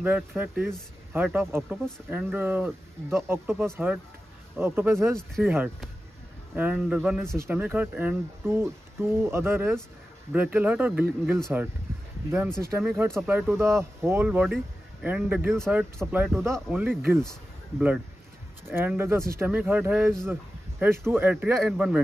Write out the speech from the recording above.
That fact is heart of octopus, and the octopus has three heart, and one is systemic heart and two other is brachial heart or gills heart. Then systemic heart supply to the whole body and gills heart supply to the only gills blood. And the systemic heart has two atria and one ventricle.